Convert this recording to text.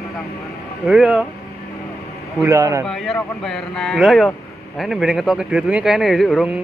Iya. Bulanan. Bayar kon bayar nang. Lah ya. Ini ben ngetokke duit wingi kayaknya urung.